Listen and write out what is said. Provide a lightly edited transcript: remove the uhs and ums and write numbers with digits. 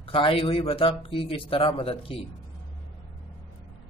खाई हुई बतख की किस तरह मदद की?